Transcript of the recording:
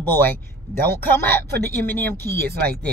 Boy, don't come out for the Eminem kids like that.